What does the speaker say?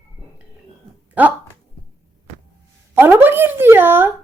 Aa, araba girdi ya.